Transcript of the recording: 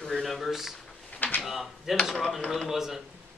Career numbers. Dennis Rodman really wasn't.